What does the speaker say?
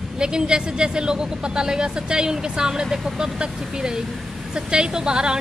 लेकिन जैसे जैसे लोगों को पता लगेगा, सच्चाई उनके सामने देखो कब तक छिपी रहेगी, सच्चाई तो बाहर।